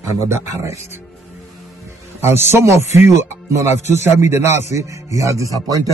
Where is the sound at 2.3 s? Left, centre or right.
Right.